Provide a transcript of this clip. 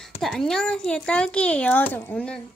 네, 안녕하세요. 딸기예요. 저 오늘